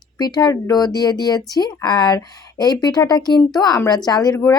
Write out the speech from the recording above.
পিঠার ডো দিয়ে দিয়েছি। আর এই পিঠাটা কিন্তু আমরা চালের গুঁড়া।